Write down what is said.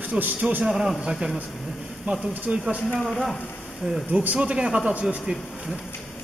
特徴を主張しながらなんて書いてありますけどね、まあ、特徴を生かしながら、独創的な形をしているね。